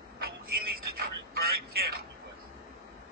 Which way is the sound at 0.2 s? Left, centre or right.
Right.